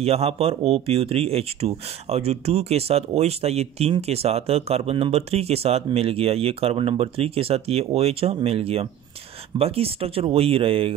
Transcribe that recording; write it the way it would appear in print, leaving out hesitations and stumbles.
यहाँ पर OPO3H2 और जो 2 के साथ OH था ये 3 के साथ कार्बन नंबर 3 के साथ मिल गया, ये कार्बन नंबर 3 के साथ ये OH मिल गया, बाकी स्ट्रक्चर वही रहेगा।